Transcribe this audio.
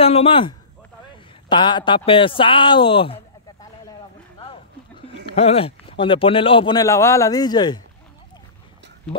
Lo más. Está pesado. Donde pone el ojo, pone la bala, DJ.